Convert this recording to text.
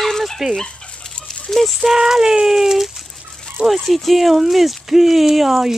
Miss B. Miss Sally! What you doing, Miss B? Are you?